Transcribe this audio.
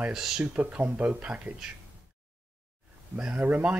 A super combo package. May I remind